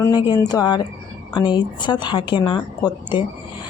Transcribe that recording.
কিন্তু আর মানে ইচ্ছা থাকে না করতে।